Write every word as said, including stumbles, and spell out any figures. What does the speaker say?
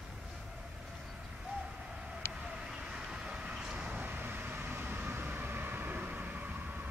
(no speech)